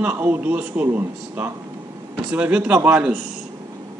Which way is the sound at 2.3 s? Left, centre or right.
Centre.